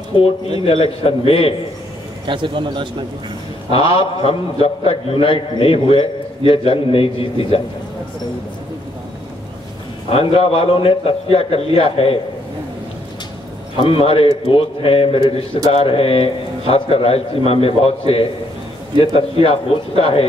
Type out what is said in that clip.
14 election में आप हम जब तक यूनाइट नहीं हुए ये जंग नहीं जीती जाती। आंध्रा वालों ने तस्फिया कर लिया है। हमारे दोस्त हैं, मेरे रिश्तेदार हैं, खासकर रायलसीमा में बहुत से, ये तस्फिया हो चुका है।